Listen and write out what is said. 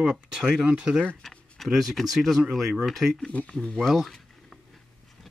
Up tight onto there, but as you can see, it doesn't really rotate well.